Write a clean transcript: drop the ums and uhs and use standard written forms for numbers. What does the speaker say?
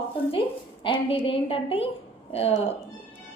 ఉంది. అండ్ ఇదేంటంటే